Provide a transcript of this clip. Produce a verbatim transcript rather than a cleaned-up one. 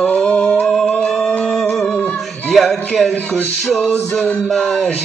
Oh, il y a quelque chose de magique.